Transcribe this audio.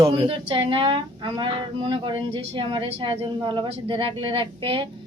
সুন্দর চাই না, আমার মনে করেন যে সে আমার সারা জীবন ভালোবাসা দিয়ে রাখলে রাখবে।